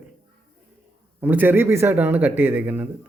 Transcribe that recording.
നമ്മൾ ചെറിയ പീസായിട്ടാണ് കട്ട് ചെയ്തേക്കുന്നത്.